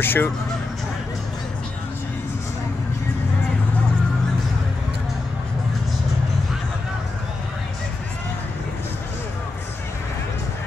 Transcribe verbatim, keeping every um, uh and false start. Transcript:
Shoot.